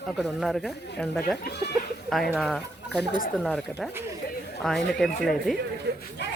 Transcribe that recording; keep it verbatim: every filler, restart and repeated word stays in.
అక్కడ ఉన్నారుగా ఎండగా ఆయన కనిపిస్తున్నారు కదా, ఆయన టెంపుల్ ఇది.